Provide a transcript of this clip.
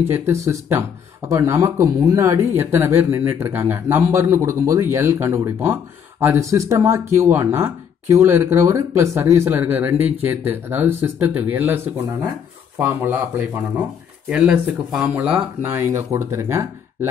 சேர்த்து சிஸ்டம். அப்போ நமக்கு முன்னாடி எத்தனை பேர் நின்றுட்டு இருக்காங்க நம்பர்னு கொடுக்கும்போது எல் கண்டுபிடிப்போம். அது சிஸ்டமாக கியூவானா கியூவில் இருக்கிறவர் ப்ளஸ் சர்வீஸில் இருக்கிற ரெண்டையும் சேர்த்து, அதாவது சிஸ்டத்துக்கு எல்எஸ்க்கு உண்டான ஃபார்முலா அப்ளை பண்ணணும். எல்எஸ்க்கு ஃபார்முலா நான் இங்கே கொடுத்துருக்கேன்.